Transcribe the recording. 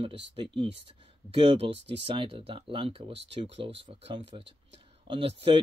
To the east, Goebbels decided that Lanker was too close for comfort. On the